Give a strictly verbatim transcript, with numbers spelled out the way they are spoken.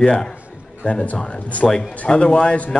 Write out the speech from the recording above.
Yeah. Then it's on it. It's like two Otherwise,